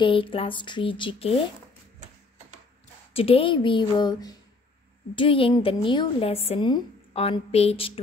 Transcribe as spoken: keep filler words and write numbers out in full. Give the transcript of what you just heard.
Day class three G K. Today we will doing the new lesson on page.